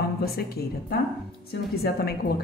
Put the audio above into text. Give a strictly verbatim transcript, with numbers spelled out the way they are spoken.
você queira, tá? Se não quiser também colocar.